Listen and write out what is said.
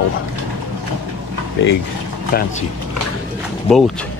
Big fancy boat.